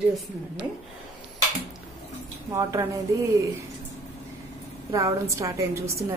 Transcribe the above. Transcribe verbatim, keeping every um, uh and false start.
చేస్తున్నానండి. వాటర్ అనేది రావడం స్టార్ట్ అయింది, చూస్తున్నారు.